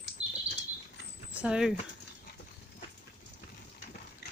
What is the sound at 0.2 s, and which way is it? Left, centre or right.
Chirp, right.